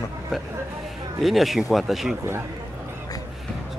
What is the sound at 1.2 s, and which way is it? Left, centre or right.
Speech, centre.